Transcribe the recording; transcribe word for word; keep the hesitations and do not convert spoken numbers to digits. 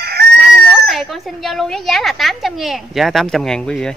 ba mươi mốt này con xin giao lưu với giá là tám trăm ngàn. Giá tám trăm ngàn quý vị ơi.